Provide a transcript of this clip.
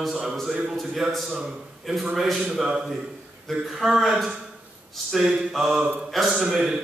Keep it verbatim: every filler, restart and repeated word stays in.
I was able to get some information about the, the current state of estimated.